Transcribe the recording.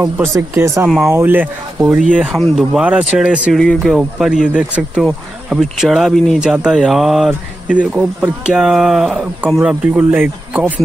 ऊपर से कैसा माहौल है। और ये हम दोबारा चढ़े सीढ़ियों के ऊपर, ये देख सकते हो अभी चढ़ा भी नहीं जाता यार। ये देखो ऊपर क्या कमरा, बिल्कुल एक।